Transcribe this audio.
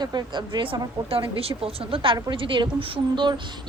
টাইপের ড্রেস আমার পরতে অনেক বেশি পছন্দ। তারপরে যদি এরকম সুন্দর।